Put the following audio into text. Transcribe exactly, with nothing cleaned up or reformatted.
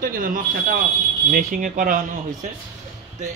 কিন্তু নকশাটা মেশিনে করানো হয়েছে। তো।